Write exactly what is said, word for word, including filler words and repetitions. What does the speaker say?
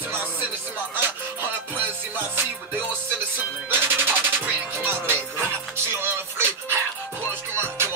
My sentence in my eye, hundred plans in my seat, but they gon' send us some back. She on the flea, ha,